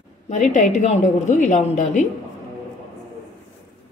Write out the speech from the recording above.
మరీ టైట్గా ఉండకూడదు, ఇలా ఉండాలి.